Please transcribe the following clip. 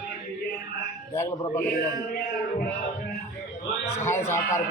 డేగల ప్రభాకర్ గారి సహాయ సహకార.